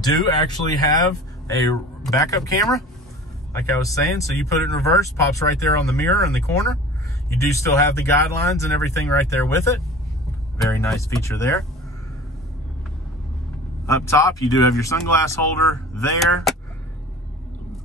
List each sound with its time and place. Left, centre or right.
0.0 s speech: centre
13.8 s speech: centre